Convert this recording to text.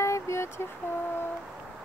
Beautiful.